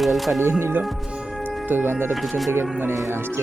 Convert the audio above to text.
বিড়াল পালিয়ে নিল। তো ওই বান্দাটা পিছন থেকে মানে আসছে।